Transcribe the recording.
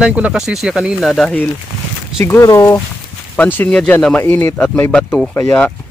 Ko na kasi siya kanina dahil siguro pansin niya dyan na mainit at may bato, kaya.